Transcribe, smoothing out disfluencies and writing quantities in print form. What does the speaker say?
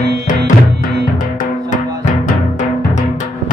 शाबाश।